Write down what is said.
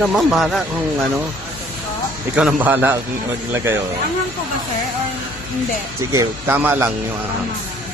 Ma'am, bahala kung ano. Ikaw nang bahala kung maglagay. Oh. Anghang po ba, sir? Or hindi? Sige, tama lang yung anghang.